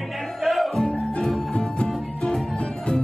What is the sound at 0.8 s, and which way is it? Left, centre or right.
Music, left.